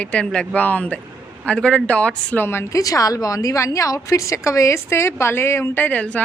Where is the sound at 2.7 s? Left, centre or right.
Left.